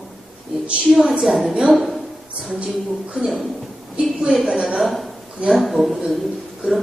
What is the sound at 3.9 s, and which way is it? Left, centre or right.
Speech, right.